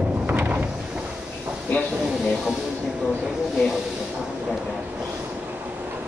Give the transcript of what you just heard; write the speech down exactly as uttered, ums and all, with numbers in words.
東小平で国分線と西武園でお乗り換えください。